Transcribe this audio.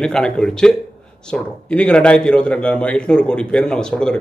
கணக்கு வச்சு சொல்கிறோம். இன்றைக்கி 2022 நம்ம 800 கோடி பேர் நம்ம சொல்கிறதோட.